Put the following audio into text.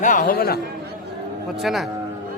না, হবে না। হচ্ছে না।